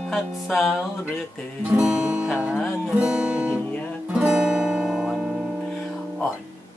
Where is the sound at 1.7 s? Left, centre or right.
Centre.